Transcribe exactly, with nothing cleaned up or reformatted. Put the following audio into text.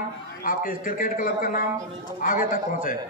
आपके cricket club का नाम आगे तक पहुंचे।